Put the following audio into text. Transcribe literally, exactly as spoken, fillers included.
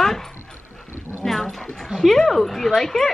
No. It's cute. Do you like it?